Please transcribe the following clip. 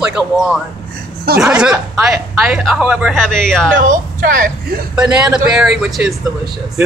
Like a lawn. Does it? I, however, have a No, try. Banana berry, which is delicious.